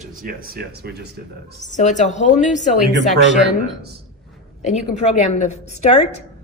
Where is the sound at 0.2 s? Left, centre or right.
Right.